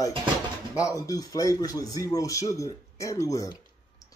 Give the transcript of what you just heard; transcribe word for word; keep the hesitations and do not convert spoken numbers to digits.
Like Mountain Dew flavors with zero sugar everywhere.